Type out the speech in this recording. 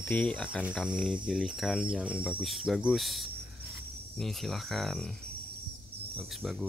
Nanti akan kami pilihkan yang bagus-bagus. Ini silahkan, bagus-bagus.